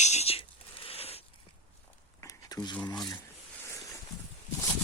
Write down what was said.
Tu złamany.